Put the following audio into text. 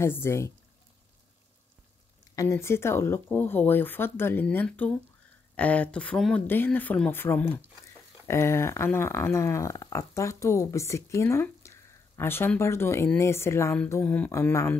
إزاي. أنا نسيت أقول لكم، هو يفضل ان انتوا تفرموا الدهن في المفرمة. أنا قطعته بالسكينة عشان برضو الناس اللي عندهم ما.